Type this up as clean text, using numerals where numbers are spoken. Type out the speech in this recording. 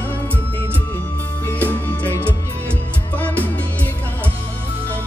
ให้ชื่นปลื้มใจจนยืนฝันดีข้าม